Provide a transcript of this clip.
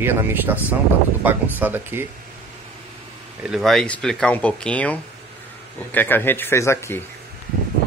Na minha estação, tá tudo bagunçado aqui. Ele vai explicar um pouquinho o que é que a gente fez aqui.